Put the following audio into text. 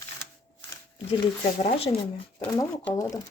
Діліться враженнями про нову колоду.